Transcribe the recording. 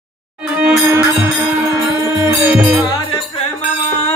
अरे प्रेमवा।